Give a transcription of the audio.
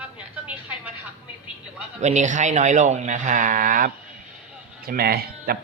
แบบเนี้ยจะมีใครมาทักเมจิหรือว่า วันนี้ไข้น้อยลงนะครับ ใช่ไหมแต่